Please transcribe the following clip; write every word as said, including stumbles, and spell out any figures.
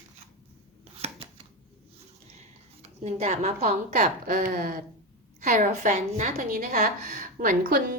หนึ่งดาบมาพร้อมกับเอ่อ Hierophant นะตรงนี้นะคะ เหมือนคุณ